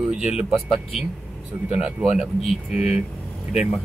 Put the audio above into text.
Je lepas parking. So kita nak keluar, nak pergi ke kedai makan.